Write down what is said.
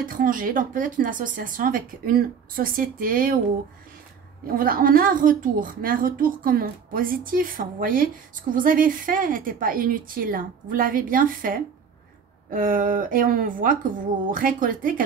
Étranger, donc peut-être une association avec une société ou on a un retour, mais un retour comment? Positif, vous voyez, ce que vous avez fait n'était pas inutile, vous l'avez bien fait. Et on voit que vous récoltez.